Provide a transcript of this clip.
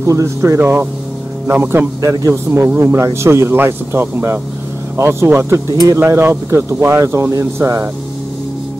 Pull it straight off. Now I'm gonna come, that'll give us some more room and I can show you the lights I'm talking about. Also, I took the headlight off because the wire's on the inside.